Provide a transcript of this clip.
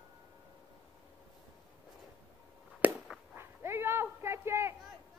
There you go. Catch it.